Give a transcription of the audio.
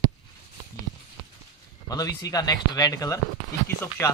ये मतलब इसी का next red colour 2150।